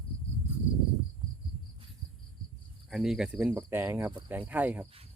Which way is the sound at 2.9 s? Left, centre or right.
Centre.